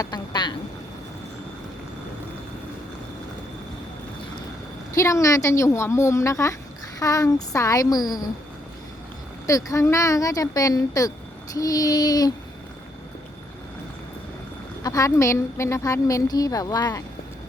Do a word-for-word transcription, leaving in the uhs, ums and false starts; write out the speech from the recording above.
ต่างๆ ที่ทำงานจะอยู่หัวมุมนะคะ ข้างซ้ายมือ ตึกข้างหน้าก็จะเป็นตึกที่ อพาร์ตเมนต์เป็นอพาร์ตเมนต์ที่แบบว่า